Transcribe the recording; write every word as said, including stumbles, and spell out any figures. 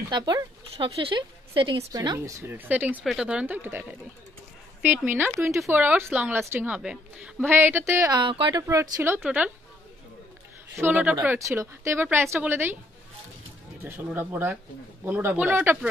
তারপর সবশেষে setting spray না? সেটিং স্প্রেটা ধরেন তো একটু দেখাই দিই। ফিট মি না, twenty four hours long lasting হবে। ভাই, এটাতে কয়টা প্রোডাক্ট ছিল টোটাল? ষোলোটা প্রোডাক্ট ছিল। তো এবার প্রাইসটা বলে দেই। এটা ষোলোটা প্রোডাক্ট, পনেরোটা। পনেরোটা।